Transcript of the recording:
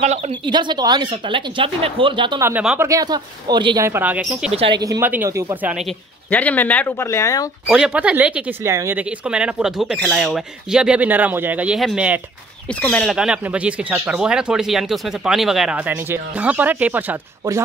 इधर से तो आ नहीं सकता, लेकिन जब भी मैं खोल जाता हूँ ना, मैं वहाँ पर गया था और ये यहाँ पर आ गया, क्योंकि बेचारे की हिम्मत ही नहीं होती ऊपर से आने की। यार जब मैं मैट ऊपर ले आया हूँ और ये पता है लेके किस लिए आया हूँ, ये देखिए इसको मैंने ना पूरा धूप में फैलाया हुआ है, ये अभी अभी नरम हो जाएगा। ये है मैट, इसको मैंने लगाना है अपने बजीज की छत पर। वो है ना थोड़ी सी, यानी कि उसमें से पानी वगैरह आता है नीचे। यहाँ पर है टेपर छत और यहाँ।